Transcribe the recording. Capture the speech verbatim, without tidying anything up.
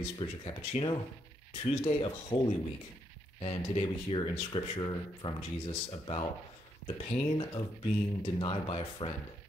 Spiritual Cappuccino, Tuesday of Holy Week. And today we hear in Scripture from Jesus about the pain of being denied by a friend.